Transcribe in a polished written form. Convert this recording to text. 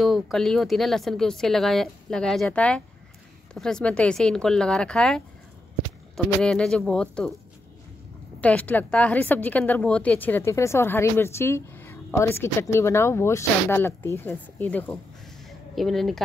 जो कली होती है ना लहसुन के, उससे लगाया जाता है। तो फ्रेंड्स मैं तो ऐसे ही इनको लगा रखा है, तो मेरे ना जो बहुत टेस्ट लगता है। हरी सब्जी के अंदर बहुत ही अच्छी रहती है फ्रेंड्स। और हरी मिर्ची और इसकी चटनी बनाओ, बहुत शानदार लगती है फ्रेंड्स। ये देखो, ये मैंने निकाल।